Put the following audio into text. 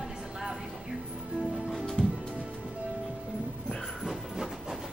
Is allowed in here.